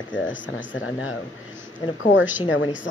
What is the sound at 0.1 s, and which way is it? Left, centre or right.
Speech, left.